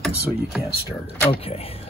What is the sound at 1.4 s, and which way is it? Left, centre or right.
Speech, left.